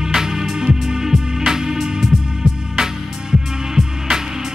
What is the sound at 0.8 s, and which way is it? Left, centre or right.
Music, centre.